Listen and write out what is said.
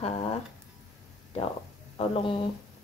คะ เดี๋ยวเอาลง